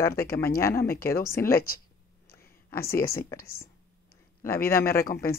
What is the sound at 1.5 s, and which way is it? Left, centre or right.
Speech, left.